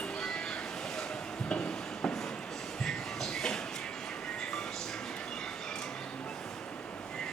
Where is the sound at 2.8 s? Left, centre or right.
Centre.